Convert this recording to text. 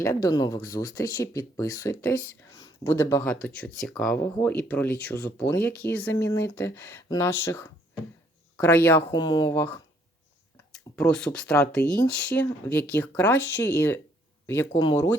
До нових зустрічей, підписуйтесь, буде багато чого цікавого і про лічузупон, який замінити в наших краях, умовах, про субстрати інші, в яких краще і в якому році.